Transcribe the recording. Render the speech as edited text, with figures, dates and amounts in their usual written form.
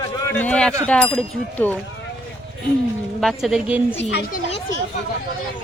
হ্যাঁ, 100 টাকা করে জুতো, বাচ্চাদের গেঞ্জি।